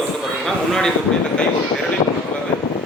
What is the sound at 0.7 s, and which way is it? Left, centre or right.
Speech, centre.